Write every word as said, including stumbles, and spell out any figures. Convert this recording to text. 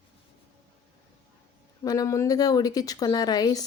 మనం ముందుగా ఉడికించుకున్న రైస్.